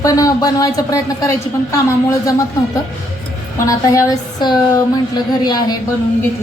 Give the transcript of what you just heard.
पण बनवायचा प्रयत्न करायची, पण कामामुळे जमत नव्हतं. पण आता ह्यावेळेस म्हटलं घरी आहे, बनवून घेतलं.